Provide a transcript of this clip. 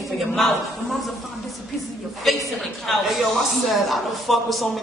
For your mouth. My mom's a find bits and pieces of your face in the couch. Hey yo, I said I done fuck with so many.